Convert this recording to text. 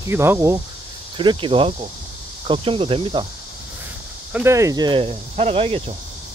싶기도 하고 두렵기도 하고 걱정도 됩니다. 근데 이제 살아가야겠죠.